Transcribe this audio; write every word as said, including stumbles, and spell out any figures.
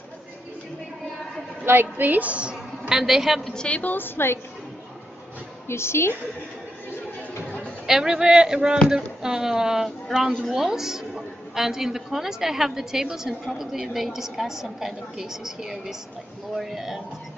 Like this, and they have the tables like you see everywhere around the uh, around the walls, and in the corners they have the tables, and probably they discuss some kind of cases here with like lawyer and.